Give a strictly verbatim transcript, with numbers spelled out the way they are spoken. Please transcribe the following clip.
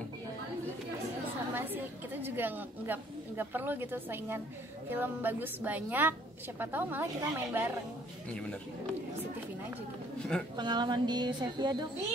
Ya, sama sih, kita juga nggak nggak perlu gitu saingan. Film bagus banyak, siapa tahu malah kita main bareng. Iya benar. Positifin aja gitu. Pengalaman di Sevilla dong.